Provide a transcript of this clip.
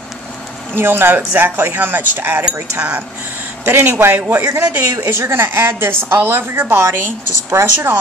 You'll know exactly how much to add every time. But anyway, what you're going to do is you're going to add this all over your body. Just brush it on.